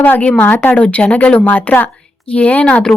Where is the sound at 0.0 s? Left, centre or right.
Left.